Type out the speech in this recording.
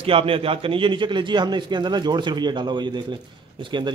इसकी आपने एहतियात करनी है। ये नीचे कलेजी है, हमने इसके अंदर ना जोड़ सिर्फ ये डाला हुआ है, ये देख लें इसके अंदर।